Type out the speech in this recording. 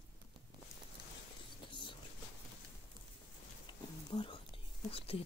440. Бархаты. Ух ты.